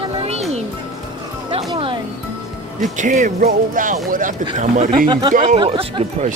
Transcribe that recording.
Tamarind. That one. You can't roll out without the tamarindo. That's a good price.